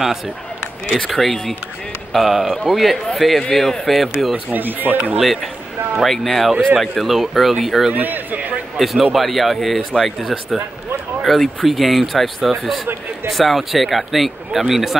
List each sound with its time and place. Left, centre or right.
0.9 s a man's voice: centre
4.5 s speech: right
5.2 s a man's voice: centre
7.9 s speech: right
8.7 s a man's voice: centre